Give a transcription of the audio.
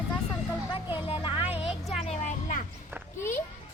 संकल्प केलेला आहे 1 जानेवारीला की.